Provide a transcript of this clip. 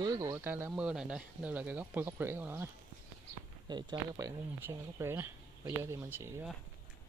Dưới của cây lá mơ này đây, đây là cái gốc rễ của nó này. Để cho các bạn cùng xem gốc rễ này. Bây giờ thì mình sẽ.